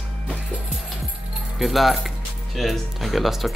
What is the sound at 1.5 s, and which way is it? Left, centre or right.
Speech, centre.